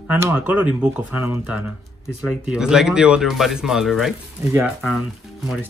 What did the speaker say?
Ah no, a coloring book of Hannah Montana. It's like the other one. It's like the other one, but it's smaller, right? Yeah, and more.